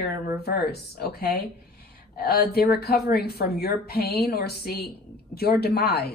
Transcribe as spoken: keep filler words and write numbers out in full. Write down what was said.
In reverse, okay? Uh, they're recovering from your pain or seeing your demise.